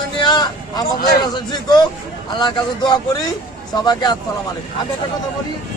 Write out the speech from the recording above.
নিয়ে আমাদের কাছে ঠিক হোক, আল্লাহর কাছে দোয়া করি সবাইকে। আসসালামু আলাইকুম। আমি একটা কথা বলি।